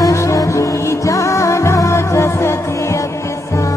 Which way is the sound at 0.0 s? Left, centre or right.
Left.